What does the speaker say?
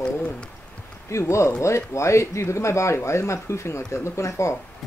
Dude, whoa, what? Why? Dude, look at my body. Why am I poofing like that? Look when I fall.